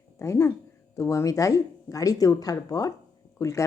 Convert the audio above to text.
তাই না? তবু আমি তাই গাড়িতে ওঠার পর কলকাতা।